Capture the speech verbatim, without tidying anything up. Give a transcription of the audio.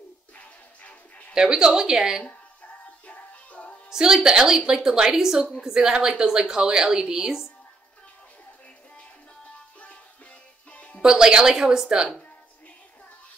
There we go again. See, like the L E D, like the lighting is so cool because they have like those like color L E Ds. But like I like how it's done.